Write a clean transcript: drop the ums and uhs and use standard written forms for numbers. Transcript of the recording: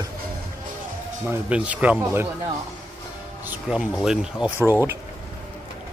Might have been scrambling. Probably not. Scrambling off-road.